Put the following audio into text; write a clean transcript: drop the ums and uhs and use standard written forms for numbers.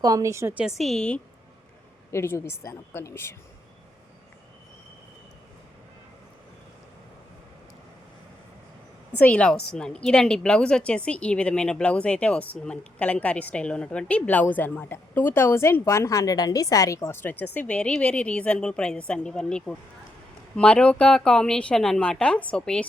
Combination వచ్చేసి ఇటు చూపిస్తాను, ఒక్క నిమిషం. సో ఇలా వస్తుందండి. ఇదండి బ్లౌజ్ వచ్చేసి ఈ విధమైన బ్లౌజ్ అయితే వస్తుంది మనకి, కలంకారీ స్టైల్లో ఉన్నటువంటి బ్లౌజ్ అనమాట. 2100 అండి శారీ కాస్ట్ వచ్చేసి. Very very reasonable prices అండి ఇవన్నీ కూడా. మరొక కాంబినేషన్ అనమాట. So paste.